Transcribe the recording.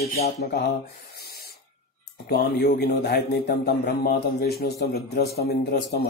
त्रित्र्यात्मकः। त्वां योगिनो ध्यायेत् नित्यं तं ब्रह्मा तं विष्णुस्तं रुद्रस्तं इन्द्रस्तं।